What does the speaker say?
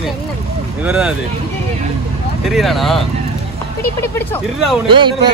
இவர்தான் அது. தெரியுறானா? பிடி பிடி பிடிச்சோம். இருடா உனக்கு.